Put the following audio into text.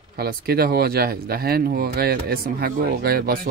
خلاص كده هو جاهز. دحين هو غير اسم حقه وغير password.